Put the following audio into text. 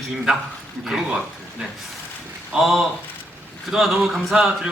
중입니다. 그런 것 같아요. 네. 그동안 너무 감사드렸고.